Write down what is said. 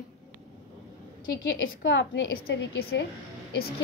ठीक है, इसको आपने इस तरीके से इसके।